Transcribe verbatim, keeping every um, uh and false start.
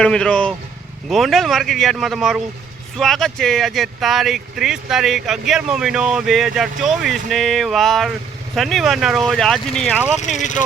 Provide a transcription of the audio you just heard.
મિત્રો, ગોંડલ માર્કેટ યાર્ડમાં તમારું સ્વાગત છે. આજે તારીખ ત્રીસ તારીખ અગિયારમો મહિનો બે હજાર ચોવીસને વાર શનિવારના રોજ આજની આવકની મિત્રો.